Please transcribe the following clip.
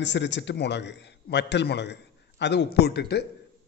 അനുസരിച്ചിട്ട് മുളക്, വറ്റൽ മുളക്, അത് ഉപ്പിട്ടിട്ട്.